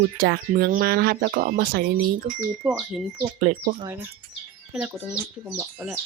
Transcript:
ขุดจากเหมืองมานะครับ แล้วก็เอามาใส่ในนี้ก็คือพวกหินพวกเหล็กพวกอะไรนะ ให้เรากดตรงนี้ครับที่ผมบอกไปแล้ว